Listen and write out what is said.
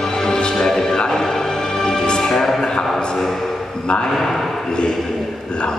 Und ich werde bleiben in des Herrn Hause mein Leben lang.